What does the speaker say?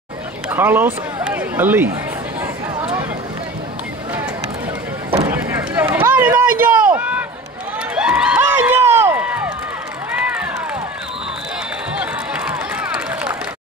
Carlos Ali. Vale, Magno! Magno!